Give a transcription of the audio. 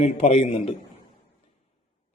പറയുന്നുണ്ട്.